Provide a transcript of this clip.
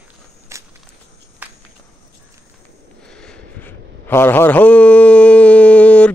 हर हर हर।